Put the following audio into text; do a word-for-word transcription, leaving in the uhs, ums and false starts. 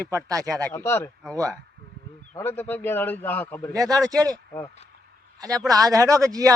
પડતા છે રાખી. અત્યારે? હોવે. હડે તો પછી બે દાડે જા ખબર. બે દાડો ચેડે. હા. અરે આપણે આજ હેડો કે જીયા.